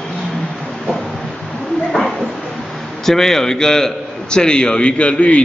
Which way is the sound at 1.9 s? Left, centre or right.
Centre.